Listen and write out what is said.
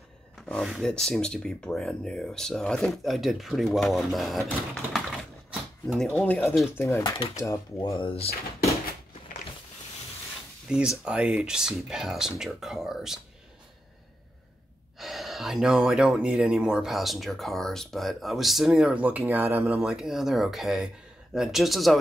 It seems to be brand new, so I think I did pretty well on that. And then the only other thing I picked up was these IHC passenger cars. I know I don't need any more passenger cars, but I was sitting there looking at them and I'm like, yeah, they're okay. And just as I